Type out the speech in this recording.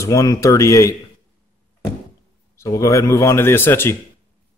138. So we'll go ahead and move on to the Ixechi.